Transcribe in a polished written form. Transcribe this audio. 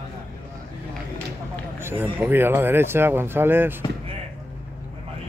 Se ve un poquillo a la derecha, González.